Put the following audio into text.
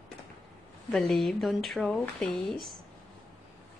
Believe, don't throw, please.